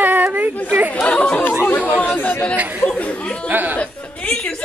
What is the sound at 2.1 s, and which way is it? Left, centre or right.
Speech, left.